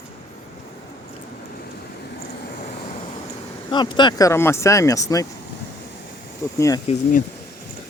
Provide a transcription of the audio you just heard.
Аптека, Ромасяй, м'ясник. Тут ніяких змін.